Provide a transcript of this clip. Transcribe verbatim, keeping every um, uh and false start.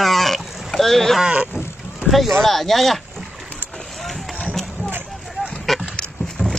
哎，还要嘞，撵撵。